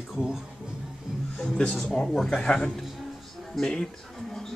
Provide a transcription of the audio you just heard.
Cool. This is artwork I had made.